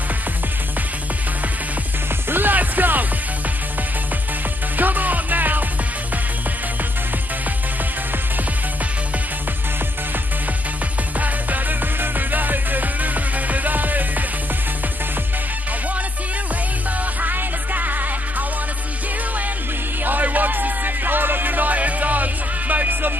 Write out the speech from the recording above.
Let's go! Come on now! I wanna see the rainbow high in the sky. I wanna see you and me. I want to see all of United Dance make some